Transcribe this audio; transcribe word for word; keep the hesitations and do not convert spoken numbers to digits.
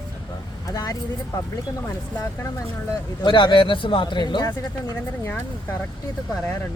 അപ്പോൾ അത് ആ രീതിയിൽ പബ്ലിക് ഒന്ന് മനസ്സിലാക്കണം എന്നുള്ള ഇത് ഒരു അവയർനെസ് മാത്രമേ ഉള്ളൂ. ഗ്യാസിടത്ത് നിരന്തരം ഞാൻ കറക്റ്റ് ചെയ്ത് പറയാറുണ്ട്.